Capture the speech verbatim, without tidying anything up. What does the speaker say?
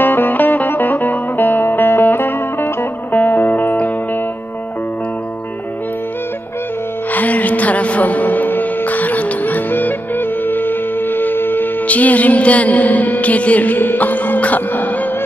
Her tarafım kara duman. Ciğerimden gelir al kan.